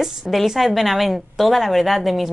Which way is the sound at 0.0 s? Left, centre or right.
Centre.